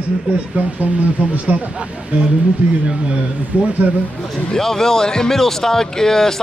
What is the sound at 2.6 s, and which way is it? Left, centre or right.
Speech, right.